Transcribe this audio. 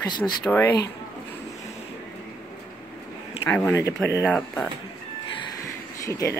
Christmas Story. I wanted to put it up, but she didn't.